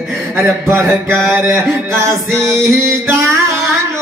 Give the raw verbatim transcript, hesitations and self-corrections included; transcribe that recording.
अरे बढ़कर कसीदा।